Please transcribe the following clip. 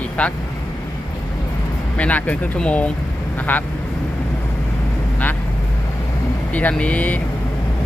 อีกสัก ไม่น่าเกินครึ่งชั่วโมงนะครับ นะ พี่ท่านนี้